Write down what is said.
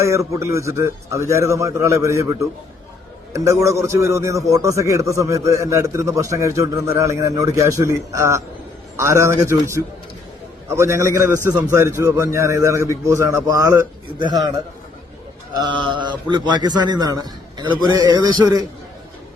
എയർപോർട്ടിൽ വെച്ചിട്ട് അവിചാരിതമായിട്ട് ഒരാളെ പരിചയപ്പെട്ടു. എന്റെ കൂടെ കുറച്ച് പേര് വന്നിരുന്ന് ഫോട്ടോസൊക്കെ എടുത്ത സമയത്ത് എന്റെ അടുത്തിരുന്ന് ഭക്ഷണം കഴിച്ചുകൊണ്ടിരുന്ന ഒരാളിങ്ങനെ എന്നോട് കാഷ്വലി ആരാന്നൊക്കെ ചോദിച്ചു. അപ്പൊ ഞങ്ങളിങ്ങനെ വെസ്റ്റ് സംസാരിച്ചു. അപ്പൊ ഞാൻ ഏതാണ് ബിഗ് ബോസ് ആണ്. അപ്പൊ ആള് ഇദ്ദേഹമാണ്, പുള്ളി പാകിസ്ഥാനിൽ നിന്നാണ്. ഞങ്ങളിപ്പോ ഒരു ഏകദേശം ഒരു